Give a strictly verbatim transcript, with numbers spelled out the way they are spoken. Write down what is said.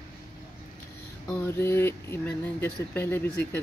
और ये मैंने जैसे पहले भी जिक्र।